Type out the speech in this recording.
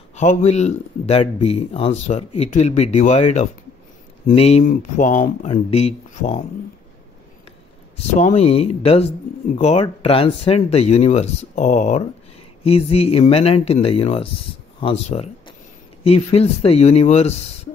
How will that be? Answer. It will be devoid of name, form and deed form. Swami, does God transcend the universe or is he immanent in the universe? Answer. He fills the universe.